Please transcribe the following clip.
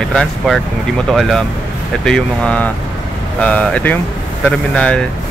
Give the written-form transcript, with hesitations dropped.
Transpark, kung di mo to alam, ito yung terminal.